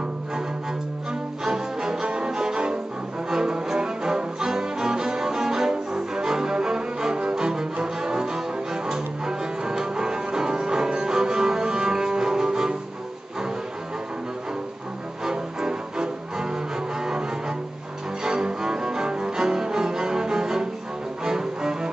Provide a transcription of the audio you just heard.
(no speech)